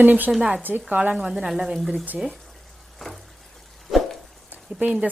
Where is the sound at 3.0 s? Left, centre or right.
Centre.